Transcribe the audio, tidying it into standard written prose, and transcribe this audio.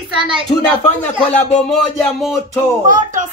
Sana. Tunafanya kolabo moja moto. Moto.